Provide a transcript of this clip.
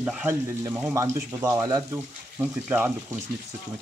المحل اللي ما هو ما عندوش بضاعة على قده ممكن تلاقي عنده ب 500 600.